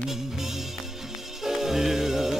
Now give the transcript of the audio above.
Here.